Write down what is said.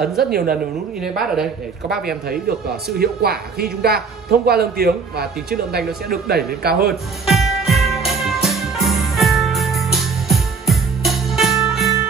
Ấn rất nhiều lần vào nút Inline Bass ở đây để các bác và em thấy được sự hiệu quả khi chúng ta thông qua lưng tiếng và tiếng chất lượng âm thanh nó sẽ được đẩy lên cao hơn.